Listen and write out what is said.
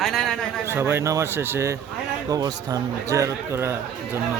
সবাই নামাজ শেষে কবরস্থান জিয়ারত করার জন্য।